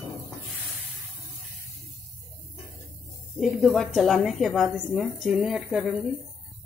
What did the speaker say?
एक दो बार चलाने के बाद इसमें चीनी ऐड करूँगी।